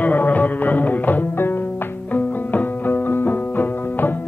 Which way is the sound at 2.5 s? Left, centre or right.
Left.